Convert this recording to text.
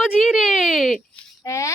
জিরে। হ্যাঁ।